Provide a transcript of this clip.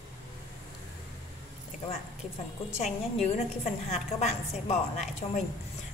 Để các bạn, cái phần cốt chanh nhé, nhớ là cái phần hạt các bạn sẽ bỏ lại cho mình.